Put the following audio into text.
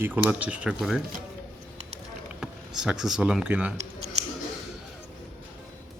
খোলার চেষ্টা করে সাকসেস হলাম কিনা।